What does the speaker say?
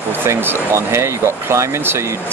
Things on here. You've got climbing, so you